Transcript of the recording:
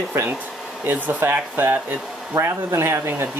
Different is the fact that it, rather than having a